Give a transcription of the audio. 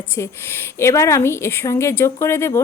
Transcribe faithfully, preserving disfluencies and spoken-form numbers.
এবার আমি এর সঙ্গে যোগ করে দেব।